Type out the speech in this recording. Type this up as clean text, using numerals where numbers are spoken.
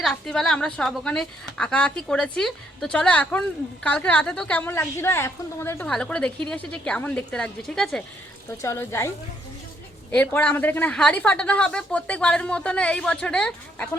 রাত্রিবেলা আমরা সব ওখানে আঁকা আঁকি করেছি। তো চলো এখন কালকে রাতে তো কেমন লাগছিল, এখন তোমাদের একটু ভালো করে দেখিয়ে নিয়ে আসি যে কেমন দেখতে লাগছে, ঠিক আছে? তো চলো যাই। এরপর আমাদের এখানে হাঁড়ি ফাটানো হবে প্রত্যেকবারের মতন এই বছরে। এখন।